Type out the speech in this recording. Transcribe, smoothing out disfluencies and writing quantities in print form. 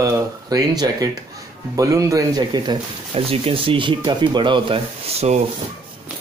Rain jacket, balloon rain jacket है। As you can see, ये काफ़ी बड़ा होता है। सो।